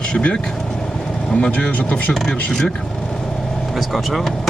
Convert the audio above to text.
Pierwszy bieg. Mam nadzieję, że to wszedł pierwszy bieg. Wyskoczył.